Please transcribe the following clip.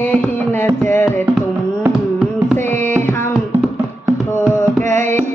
ही नजर तुमसे हम हो गए।